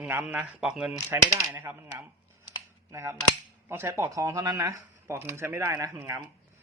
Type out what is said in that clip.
ง้ำนะปลอกเงินใช้ไม่ได้นะครับ มันง้ำ นะครับนะต้องใช้ปลอกทองเท่านั้นนะปลอกเงินใช้ไม่ได้นะมันง้ำ